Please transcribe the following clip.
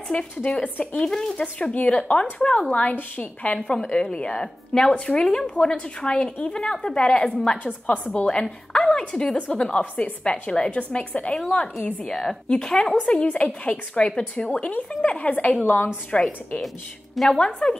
Left to do is to evenly distribute it onto our lined sheet pan from earlier. Now it's really important to try and even out the batter as much as possible, and I like to do this with an offset spatula. It just makes it a lot easier. You can also use a cake scraper too, or anything that has a long straight edge. Now once I've